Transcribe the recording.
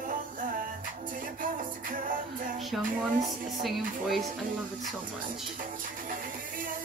Hyungwon's singing voice, I love it so much.